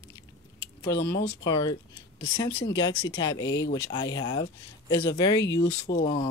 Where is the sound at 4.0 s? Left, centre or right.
Centre.